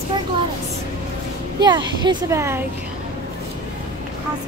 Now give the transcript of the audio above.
For Gladys. Yeah, here's a bag.